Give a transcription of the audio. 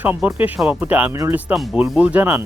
সম্পর্কে সভাপতি আমিনুল ইসলাম বুলবুল জানান,